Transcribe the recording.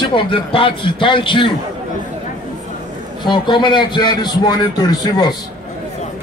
Of the party, thank you for coming out here this morning to receive us.